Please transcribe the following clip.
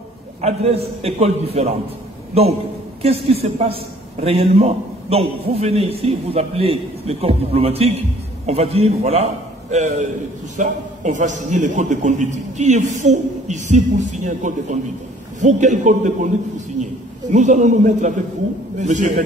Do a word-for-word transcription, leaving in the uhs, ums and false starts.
Adresse, école différente. Donc, qu'est-ce qui se passe réellement? Donc, vous venez ici, vous appelez les corps diplomatiques, on va dire, voilà, euh, tout ça, on va signer les codes de conduite. Qui est fou ici pour signer un code de conduite? Vous, quel code de conduite vous signez? Nous allons nous mettre avec vous, monsieur.